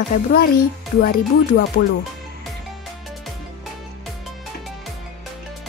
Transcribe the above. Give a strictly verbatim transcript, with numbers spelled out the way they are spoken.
Februari dua ribu dua puluh.